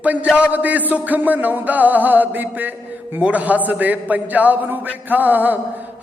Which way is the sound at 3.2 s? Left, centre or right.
Right.